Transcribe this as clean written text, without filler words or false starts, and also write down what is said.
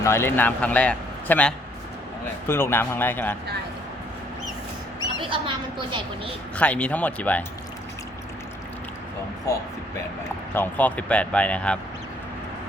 น้อยเล่นน้ำครั้งแรกใช่ไหม ครั้งแรก เพิ่งลงน้ำครั้งแรกใช่ไหม ใช่ เอาไปเอามามันตัวใหญ่กว่านี้ ไข่มีทั้งหมดกี่ใบ สองคอก18ใบ สองคอก18ใบนะครับ